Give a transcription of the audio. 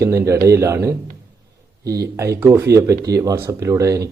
ക്കുന്നതിന്റെ ഇടയിലാണ് ഈ ഐ കോഫിയെ പറ്റി വാട്സപ്പിലൂടെ എനിക്ക്.